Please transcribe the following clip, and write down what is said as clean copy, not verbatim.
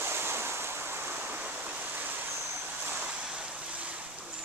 (no speech)